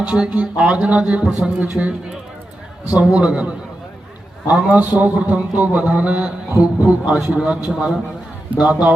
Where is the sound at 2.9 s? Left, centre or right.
Centre.